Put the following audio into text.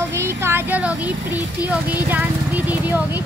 हो गई, काजल हो गई, प्रीति हो गई, जानवी दीदी हो गई।